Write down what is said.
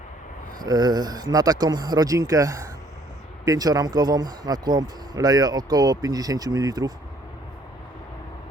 Na taką rodzinkę pięcioramkową na kłąb leję około 50 ml.